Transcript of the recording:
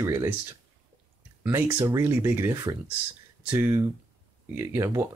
Realist makes a really big difference to, you know,